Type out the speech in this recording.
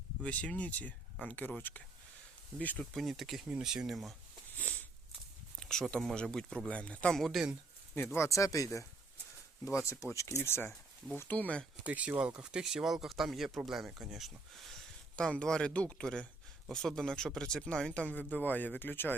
Висівні ці анкерочки. Більш тут по ній таких мінусів нема. Що там може бути проблемне? Там один, ні, два цепи йде, два цепочки і все. Бо в туме, в тих сівалках там є проблеми, звісно. Там два редуктори, особливо якщо прицепна, він там вибиває, виключає.